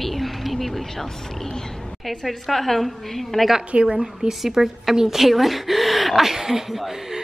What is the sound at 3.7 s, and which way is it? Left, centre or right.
Speech, right.